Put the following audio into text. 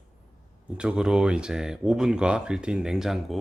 이쪽으로 이제 오븐과 빌트인 냉장고.